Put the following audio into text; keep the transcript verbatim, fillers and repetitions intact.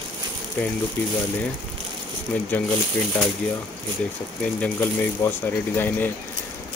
Ten rupees वाले हैं। इसमें जंगल प्रिंट आ गया, ये देख सकते हैं। जंगल में भी बहुत सारे डिज़ाइन है।